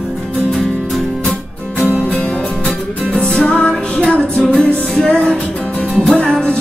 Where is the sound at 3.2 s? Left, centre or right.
Centre.